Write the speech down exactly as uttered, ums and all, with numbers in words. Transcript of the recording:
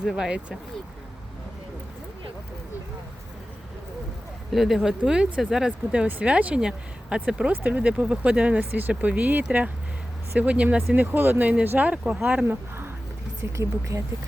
Називається. Люди готуються, зараз буде освячення, а це просто люди повиходили на свіже повітря. Сьогодні в нас і не холодно, і не жарко, гарно. Дивіться, який букетик.